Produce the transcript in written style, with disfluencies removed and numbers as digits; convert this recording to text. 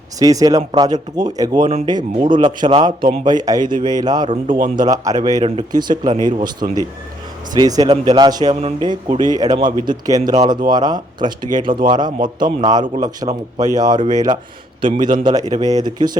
శ్రీశైలం ప్రాజెక్టుకు ఎగువ నుండి 3,95,262 క్యూసెక్ల నీరు వస్తుంది. శ్రీశైలం జలాశయం నుండి కుడి ఎడమ విద్యుత్ కేంద్రాల ద్వారా క్రస్ట్ గేట్ల ద్వారా మొత్తం 4,36,925 క్యూసెక్.